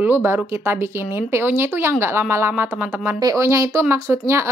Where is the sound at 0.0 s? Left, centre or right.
Right.